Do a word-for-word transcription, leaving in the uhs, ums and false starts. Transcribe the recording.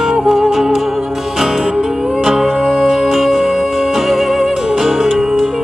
Won't.